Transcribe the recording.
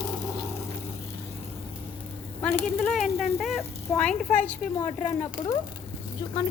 మనకి ఇందులో ఏంటంటే 0.5 HP motor అన్నప్పుడు మనకి.